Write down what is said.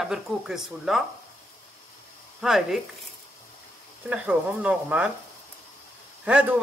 بركوكس ولا هاي ليك تنحوهم normal. هادو.